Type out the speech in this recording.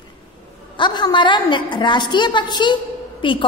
अब हमारा राष्ट्रीय पक्षी पीकॉक।